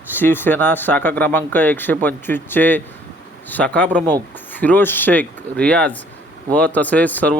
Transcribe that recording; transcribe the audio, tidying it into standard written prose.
शिवसेना शाखा क्रमांक 125चे शाखाप्रमुख फिरोज शेख रियाज व तसेच सर्व.